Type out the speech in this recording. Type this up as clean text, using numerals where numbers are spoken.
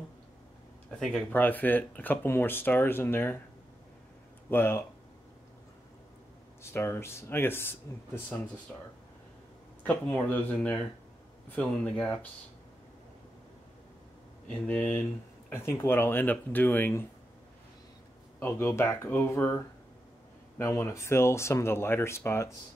I think I could probably fit a couple more stars in there. Well, stars. I guess the sun's a star. A couple more of those in there, fill in the gaps. And then I think what I'll end up doing, I'll go back over and I want to fill some of the lighter spots.